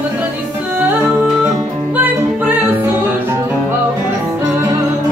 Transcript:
Tradição, bem preso junto ao coração.